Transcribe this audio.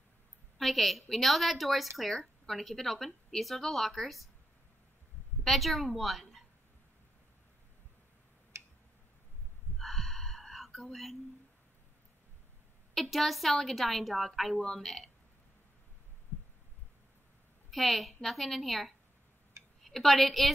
Okay, we know that door is clear. We're going to keep it open. These are the lockers. Bedroom 1. I'll go in. It does sound like a dying dog, I will admit. Okay, nothing in here. But it is.